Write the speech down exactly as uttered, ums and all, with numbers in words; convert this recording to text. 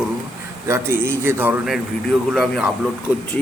করুন, যাতে এই যে ধরনের ভিডিওগুলো আমি আপলোড করছি।